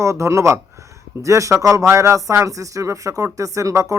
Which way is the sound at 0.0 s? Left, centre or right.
Right.